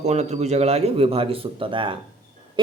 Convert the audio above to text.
ಕೋನ ತ್ರಿಭುಜಗಳಾಗಿ ವಿಭಾಗಿಸುತ್ತದೆ.